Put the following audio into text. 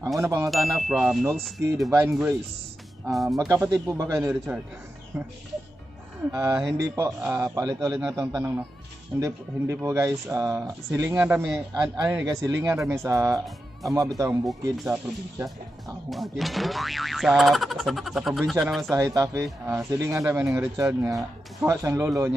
Ang unang pangutana from Nolski Divine Grace. Magkapatid po ba kayo ni Richard? Hindi po, paulit-ulit na itong tanong, no. Hindi po guys, silingan rami, ano guys, silingan rami sa amo bitaw ang bukid sa probinsya. Ako akin. Sa probinsya naman sa Getafe, silingan rami ng Richard nga kuha siyang lolo niya.